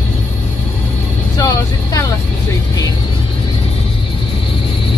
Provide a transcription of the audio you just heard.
Se on sitten tällaista musiikkia.